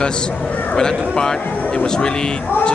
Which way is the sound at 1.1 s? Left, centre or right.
Centre.